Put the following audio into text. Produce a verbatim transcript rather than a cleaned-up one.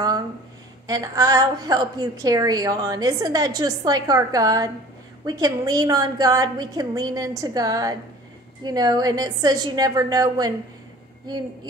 And I'll help you carry on. Isn't that just like our God? We can lean on God. We can lean into God, you know, and it says you never know when you,